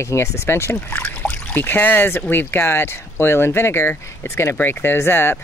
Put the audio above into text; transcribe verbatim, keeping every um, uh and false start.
Making a suspension. Because we've got oil and vinegar, it's gonna break those up.